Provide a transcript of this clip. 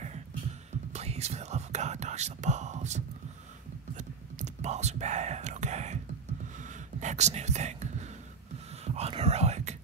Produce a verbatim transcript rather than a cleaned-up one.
Please, for the love of God, dodge the balls. The, the balls are bad, okay? Next new thing. On Heroic.